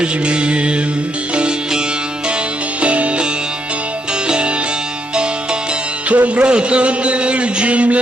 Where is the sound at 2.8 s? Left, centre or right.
Right.